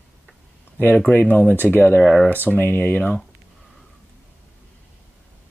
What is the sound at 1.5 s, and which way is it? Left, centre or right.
Speech, left.